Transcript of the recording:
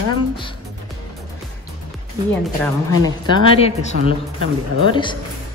Vamos. Y entramos en esta área que son los cambiadores.